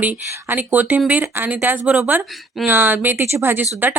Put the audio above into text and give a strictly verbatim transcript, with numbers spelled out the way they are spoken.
आणि कोथिंबीर आणि त्याचबरोबर मेथीची भाजीसुद्धा.